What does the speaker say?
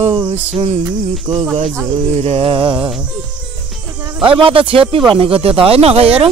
सुनको गजुर। म त छेपी भनेको त्यो त होइन, खै हेरौँ।